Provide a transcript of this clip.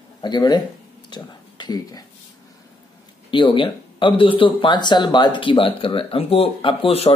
आगे बढ़े, चलो ठीक है, ये हो गया। अब दोस्तों 5 साल बाद की बात कर रहे हैं, हमको आपको शॉर्ट।